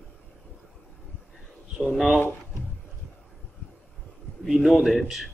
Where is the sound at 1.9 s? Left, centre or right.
Centre.